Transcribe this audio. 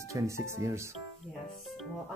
26 years. Yes. Well,